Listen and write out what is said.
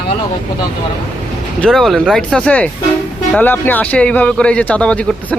জোরে বলেন, রাইটস আছে? তাহলে আপনি আসে এইভাবে করে এই যে চাঁদাবাজি করতেছেন।